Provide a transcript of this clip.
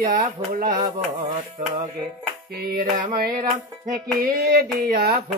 দিয়া ফুলাব তোকে, কি রাম রাম কি দিয়া।